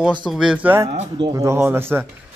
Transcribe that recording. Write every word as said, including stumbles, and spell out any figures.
Bo'g'oz tug'ib bersa, Ha, xudo xudo xohlasa.